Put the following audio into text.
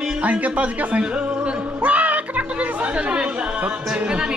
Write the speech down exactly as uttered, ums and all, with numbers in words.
आइन के ताज क्या संग? सत्य।